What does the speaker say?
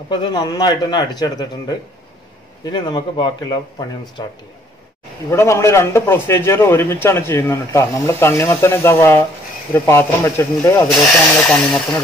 അപ്പോൾ ഇത് നന്നായിട്ട് തന്നെ അടിച്ചെടുത്തിട്ടുണ്ട്. ഇനി നമുക്ക് ബാക്കിയുള്ള പണിയൊന്ന് സ്റ്റാർട്ട് ചെയ്യാം. ഇവിടെ നമ്മൾ രണ്ട് പ്രൊസീജിയർ ഒരുമിച്ചാണ് ചെയ്യുന്നത് കേട്ടോ. നമ്മൾ തണ്ണിമത്തൻ ഇതാ ഒരു പാത്രം വെച്ചിട്ടുണ്ട്, അതിലോട്ട് നമ്മൾ തണ്ണിമത്തൻ.